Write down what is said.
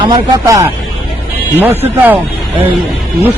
আমার কথা মসজিদ।